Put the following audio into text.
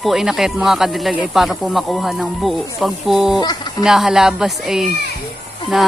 Po inakyat mga kadilag ay para po makuha ng buo. Pag po nahalabas ay na.